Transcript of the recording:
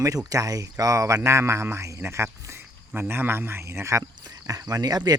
ไม่ถูกใจก็วันหน้ามาใหม่นะครับ วันหน้ามาใหม่นะครับอ่ะวันนี้อัปเดต